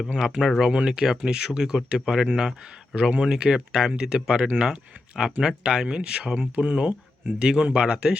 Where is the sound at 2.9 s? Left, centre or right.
Right.